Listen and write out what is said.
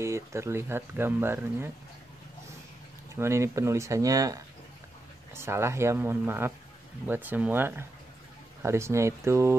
Terlihat gambarnya, cuman ini penulisannya salah ya, mohon maaf buat semua. Harusnya itu.